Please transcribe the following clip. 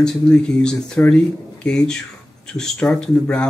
Alternatively, you can use a 30 gauge to start on the brow.